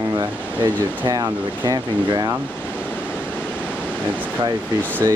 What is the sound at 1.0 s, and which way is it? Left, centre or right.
Speech, right.